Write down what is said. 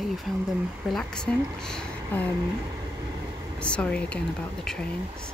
You found them relaxing. Sorry again about the trains.